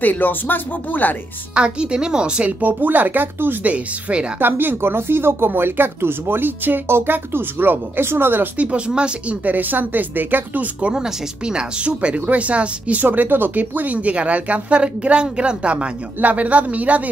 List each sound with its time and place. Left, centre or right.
0.0 s speech: left
1.5 s a woman's voice: centre
2.6 s speech: right
3.6 s speech: right
4.4 s speech: right
8.5 s speech: right
9.4 s speech: right
10.8 s speech: right